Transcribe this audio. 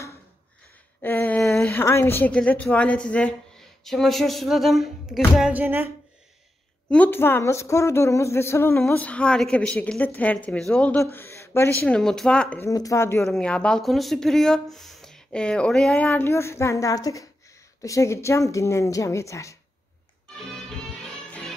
Aynı şekilde tuvaleti de çamaşır suladım güzelce ne. Mutfağımız, koridorumuz ve salonumuz harika bir şekilde tertemiz oldu. Barış şimdi mutfağı diyorum ya, balkonu süpürüyor. Orayı ayarlıyor. Ben de artık duşa gideceğim, dinleneceğim, yeter.